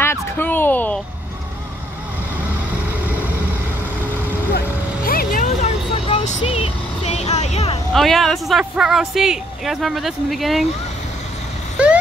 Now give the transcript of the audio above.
That's cool. Hey, there was our front row seat thing. Yeah. Oh yeah, this is our front row seat. You guys remember this in the beginning?